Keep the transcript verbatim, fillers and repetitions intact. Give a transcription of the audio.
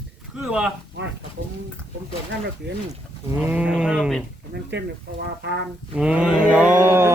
คือว่า ว่าแต่ผมผมตรวจงานมาเปลี่ยน อืม ผมมันเส้นเพราะว่าพาน อืมโอ้